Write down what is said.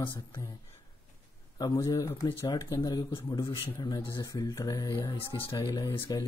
सकते हैं। अब मुझे अपने चार्ट के अंदर अगर कुछ मॉडिफिकेशन करना है, जैसे फिल्टर है या इसकी स्टाइल है, इसका।